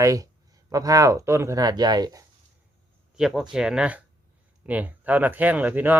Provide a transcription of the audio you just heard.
มะพร้าวต้นขนาดใหญ่ เทียบกับแขนนะ นี่เท่าหน้าแข้งเลยพี่น้อง